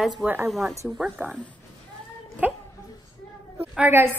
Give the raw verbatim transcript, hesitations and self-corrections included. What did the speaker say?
What I want to work on. Okay. All right, guys.